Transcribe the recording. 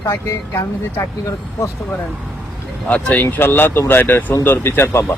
থাকে, গার্মেন্টসে চাকরি করে, খুব কষ্ট করেন। আচ্ছা, ইনশাল্লাহ তোমরা এটা সুন্দর বিচার পাবা।